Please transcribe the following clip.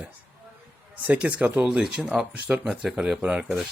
8 kat olduğu için 64 metrekare yapar arkadaşlar.